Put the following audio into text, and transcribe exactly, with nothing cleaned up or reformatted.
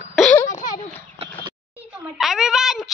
अच्छा रुक। Everyone.